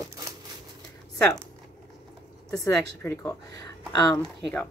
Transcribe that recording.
So this is actually pretty cool. Here you go.